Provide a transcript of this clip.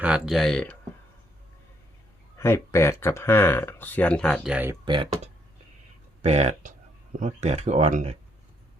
หาดใหญ่ ให้ 8 กับ 5 เซียนหาดใหญ่ 8 8 8 คืออ่อนเลย